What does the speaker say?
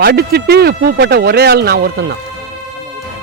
படிச்சுட்டு பூ போட்ட ஒரே ஆள் நான் ஒருத்தன் தான்.